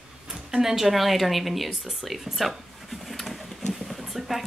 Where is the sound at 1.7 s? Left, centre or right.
Centre.